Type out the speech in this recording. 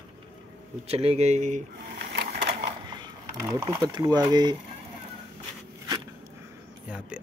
वो चले गए, मोटू पतलू आ गए यहाँ पे।